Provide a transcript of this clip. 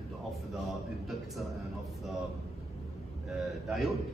Of the inductor and of the diode.